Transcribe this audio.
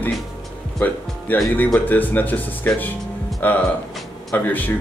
But yeah, you leave with this, and that's just a sketch of your shoe.